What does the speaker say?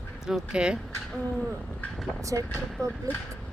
Okay. Check Republic.